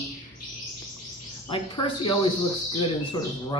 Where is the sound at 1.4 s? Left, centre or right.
Centre.